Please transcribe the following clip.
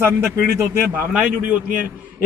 तक पीड़ित होते हैं, भावनाएं जुड़ी होती हैं।